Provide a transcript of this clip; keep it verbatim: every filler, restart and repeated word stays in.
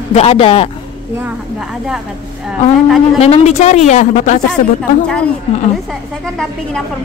Nggak ada. Ya, nggak ada. Uh, Oh, tadi memang dicari ya bapak tersebut. dicari, Kami cari. Oh, mm-mm. Terus saya, saya kan dampingin.